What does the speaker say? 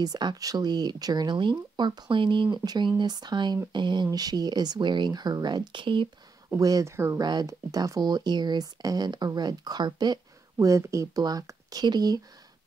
She's actually journaling or planning during this time, and she is wearing her red cape with her red devil ears and a red carpet with a black kitty.